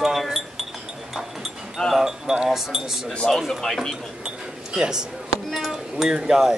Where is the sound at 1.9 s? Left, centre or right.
Centre.